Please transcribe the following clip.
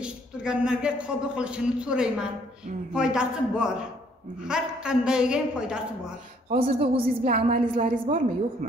Eshitib turganlarga qabul qilishini so'rayman. Foydasi bor. Har qandayga ham foydasi bor. Hozirda o'zingiz bilan analizlaringiz bormi, yo'qmi?